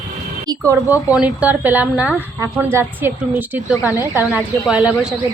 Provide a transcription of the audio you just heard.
কি করব, পনির তো আর পেলাম না। এখন যাচ্ছি একটু মিষ্টির দোকানে, কারণ আজকে পয়লা বৈশাখের।